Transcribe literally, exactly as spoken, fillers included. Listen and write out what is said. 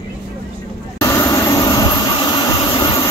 (no speech)